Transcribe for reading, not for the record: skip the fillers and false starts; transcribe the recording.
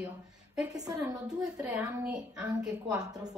Perché saranno 2 o 3 anni, anche 4.